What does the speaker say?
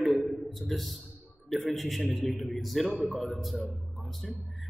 So this differentiation is going to be 0 because it's a constant.